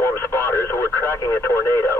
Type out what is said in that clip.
Spotters were tracking a tornado.